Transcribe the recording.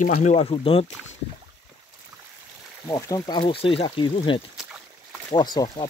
Mais meu ajudante. Mostrando pra vocês aqui, viu, gente? Olha só, a